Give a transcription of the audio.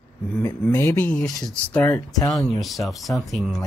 Maybe you should start telling yourself something.